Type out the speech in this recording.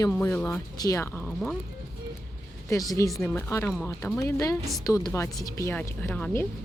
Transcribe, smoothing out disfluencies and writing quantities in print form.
Мило Тіама, теж з різними ароматами йде, 125 грамів.